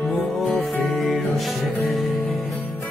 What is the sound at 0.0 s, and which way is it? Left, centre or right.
Music, centre.